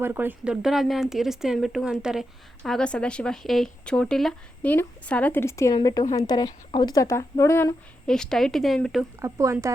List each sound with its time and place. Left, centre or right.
0.0 s speech: right
0.4 s speech: centre
2.6 s speech: centre
4.6 s a woman's voice: left
5.4 s a woman's voice: left
5.8 s a woman's voice: left
7.0 s a woman's voice: left
8.0 s speech: centre
9.2 s speech: right